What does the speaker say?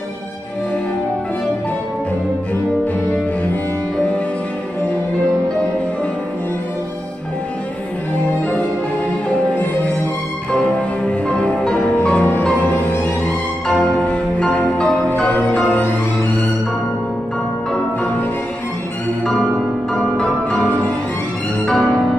(no speech)